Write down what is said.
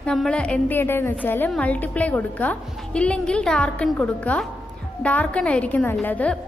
നമ്മൾ എന്ത് ചെയ്യേണ്ടതെന്ന് വെച്ചാൽ മൾട്ടിപ്ലൈ കൊടുക്കുക, ഇല്ലെങ്കിൽ ഡാർക്കൺ കൊടുക്കുക. ഡാർക്കൺ ആയിരിക്കും നല്ലത്.